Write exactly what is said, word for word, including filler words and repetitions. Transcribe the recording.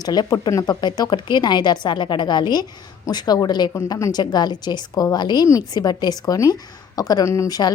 పుట్టున్న పప్పు అయితే ఒకటికి ఐదారు సార్లు కడగాలి. ముష్క కూడా లేకుండా మంచిగా గాలి చేసుకోవాలి. మిక్సీ పట్టేసుకొని ఒక రెండు నిమిషాలు.